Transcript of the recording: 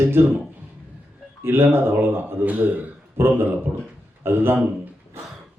செஞ்சிடணும். இல்லைன்னா அது அவ்வளோதான், அது வந்து புறந்தள்ளப்படும். அதுதான்.